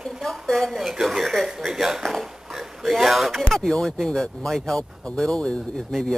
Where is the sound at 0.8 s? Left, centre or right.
Centre.